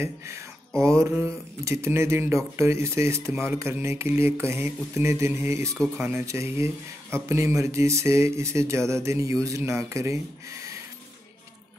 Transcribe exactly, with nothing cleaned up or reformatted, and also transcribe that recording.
और जितने दिन डॉक्टर इसे इस्तेमाल करने के लिए कहें उतने दिन ही इसको खाना चाहिए। अपनी मर्ज़ी से इसे ज़्यादा दिन यूज़ ना करें।